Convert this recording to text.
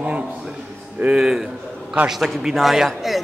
Karşıdaki binaya. Evet.